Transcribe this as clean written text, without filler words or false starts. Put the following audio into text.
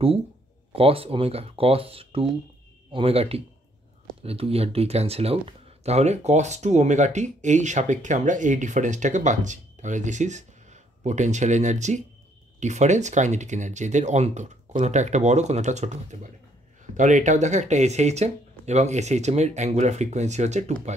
2 cos omega, cos 2 omega t। তাহলে দুই আর দুই ক্যান্সেল আউট। তাহলে কস two omega t, এই সাপেক্ষে আমরা এই ডিফারেন্সটাকে পাচ্ছি। তাহলে this is potential energy difference kinetic energy, এদের অন্তর, কোনোটা একটা বড়, কোনোটা ছোট হতে পারে। তাহলে এটাও দেখো একটা এসএইচএম এবং এসএইচএম এর অ্যাঙ্গুলার ফ্রিকোয়েন্সি হচ্ছে 2 পাই।